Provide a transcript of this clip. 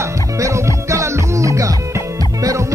Pero busca la luca, pero.